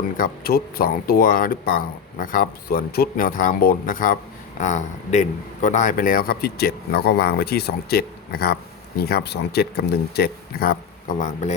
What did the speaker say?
กับชุด 2 ตัวหรือเปล่านะครับ ส่วนชุดแนวทางบนนะครับ เด่นก็ได้ไปแล้วครับที่ 7 เราก็วางไปที่ 27 นะครับนี่ครับ 27 กับ 17 นะครับก็วางไปแล้ว